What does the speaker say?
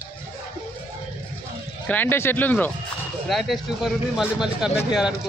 Grand test ఎట్లుంది bro? Grand test super ఉంది, మళ్ళీ మళ్ళీ కండక్ట్ చేయాలనుకో.